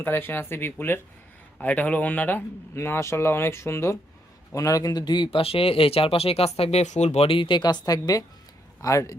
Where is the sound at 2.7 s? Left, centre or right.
Left.